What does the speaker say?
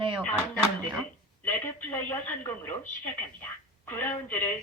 플레이어가 다음 이겼네요. 라운드는 레드 플레이어 선공으로 시작합니다. 9라운드를.